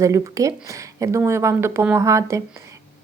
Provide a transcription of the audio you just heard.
Залюбки, я думаю, вам допомагати.